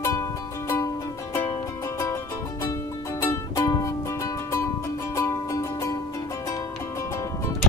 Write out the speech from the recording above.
(no speech)